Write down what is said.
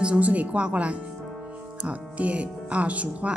从这里挂过来。好，第二组花。